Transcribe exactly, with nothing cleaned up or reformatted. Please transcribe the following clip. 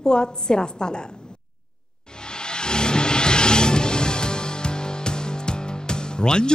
පුවත් සිරස්තල.